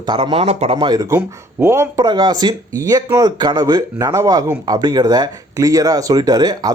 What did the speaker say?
தரமான படமாக இருக்கும். ஓம் பிரகாஷின் இயக்குனர் கனவு நனவாகும் அப்படிங்கிறத கிளியராக சொல்லிட்டாரு.